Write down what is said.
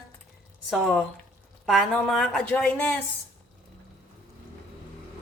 So, paano mga ka-joines?